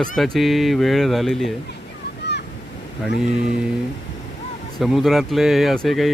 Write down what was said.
सूर्यास्ताची वेळ झालेली आहे आणि समुद्रातले हे असे काही.